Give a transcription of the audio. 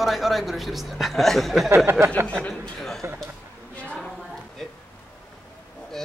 Oraya görüşürüz. Hocam şöyle bir şey var. Bir şey.